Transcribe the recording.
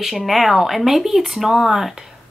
Now, and maybe it's not.